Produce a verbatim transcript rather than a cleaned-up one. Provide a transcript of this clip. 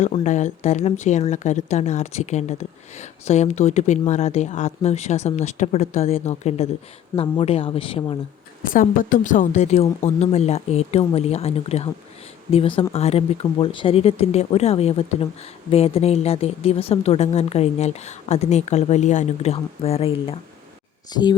ഉണ്ടായാൽ തരണം ചെയ്യാനുള്ള കരുത്താണ് ആർജിക്കേണ്ടത്. സ്വയം തോറ്റു പിന്മാറാതെ, ആത്മവിശ്വാസം നഷ്ടപ്പെടുത്താതെ നോക്കേണ്ടത് നമ്മുടെ ആവശ്യമാണ്. സമ്പത്തും സൗന്ദര്യവും ഒന്നുമല്ല ഏറ്റവും വലിയ അനുഗ്രഹം. ദിവസം ആരംഭിക്കുമ്പോൾ ശരീരത്തിന്റെ ഒരു അവയവത്തിനും വേദനയില്ലാതെ ദിവസം തുടങ്ങാൻ കഴിഞ്ഞാൽ അതിനേക്കാൾ വലിയ അനുഗ്രഹം വേറെയില്ല. ജീവി.